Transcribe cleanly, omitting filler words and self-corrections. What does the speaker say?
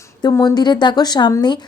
তো মন্দিরের দেখো সামনেই।